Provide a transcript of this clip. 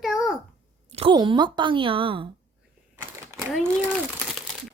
그거 엄마 빵이야. 아니요.